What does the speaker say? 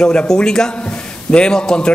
Obra pública, debemos controlar.